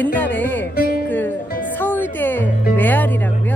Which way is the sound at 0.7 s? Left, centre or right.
Left.